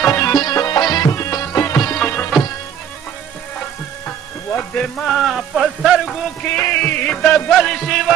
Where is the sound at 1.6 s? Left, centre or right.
Left.